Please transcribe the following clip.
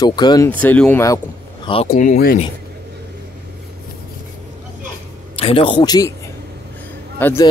وكان نساليو معاكم، ها كونوا هانين. هنا خوتي هاد.